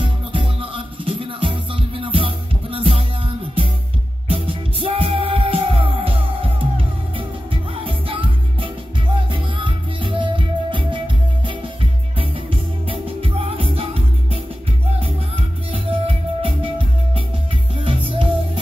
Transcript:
No cold, no hot, live in a house or live in a flat, up in a Zion. Sure! Where's my pillow? Where's my pillow? Let's say.